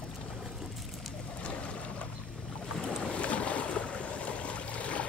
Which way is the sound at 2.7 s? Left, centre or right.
Left.